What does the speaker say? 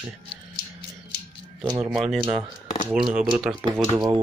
To normalnie na wolnych obrotach powodowało.